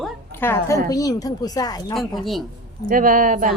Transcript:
ค่ะเทั้งผู้หญิงเทั้งผู้ชายเนาะ เทั้งผู้หญิง แต่ว่าบ้าน